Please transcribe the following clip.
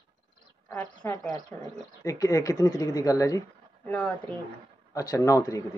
8, 8:30 बजे। एह् कितनी तरीक दी गल्ल ऐ जी? 9 तरीक। अच्छा, 9 तरीक दी।